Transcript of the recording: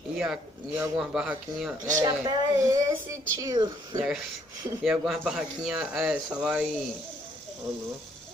E algumas barraquinhas. Que chapéu é esse, tio? E algumas barraquinhas só vai. Ô, louco.